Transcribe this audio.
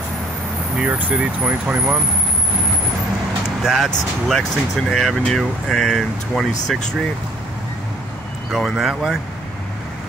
New York City, 2021. That's Lexington Avenue and 26th Street, going that way.